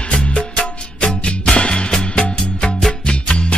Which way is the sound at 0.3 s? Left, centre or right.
Left.